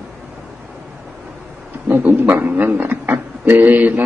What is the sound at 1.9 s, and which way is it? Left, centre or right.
Speech, right.